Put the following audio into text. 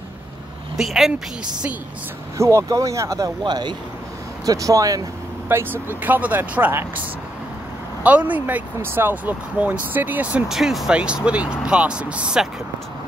The NPCs who are going out of their way to try and basically cover their tracks only make themselves look more insidious and two-faced with each passing second.